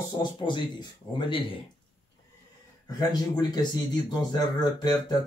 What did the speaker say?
Sens positif هما اللي لهيه. غنجي نقول لك اسيدي dans un repère.